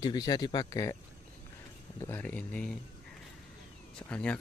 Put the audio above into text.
Bisa dipakai untuk hari ini. Soalnya.